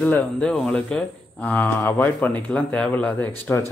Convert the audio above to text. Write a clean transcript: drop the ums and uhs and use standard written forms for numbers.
இதில் வந்து உங்களுக்கு அவாய்ட் பண்ணிக்கலாம் தேவையில்லாத எக்ஸ்ட்ரா.